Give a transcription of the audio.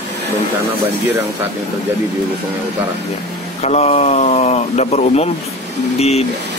Bencana banjir yang saat ini terjadi di Hulu Sungai Utara. Ya. Kalau dapur umum di